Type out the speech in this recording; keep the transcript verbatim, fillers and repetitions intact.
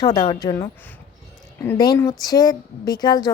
দেওয়ার জন্য। দেন হচ্ছে বিকাল।